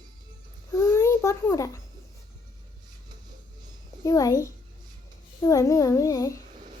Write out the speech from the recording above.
เฮ้ย บอสโหดอะ ไม่ไหว ไม่ไหว ไม่ไหว ไม่ไหว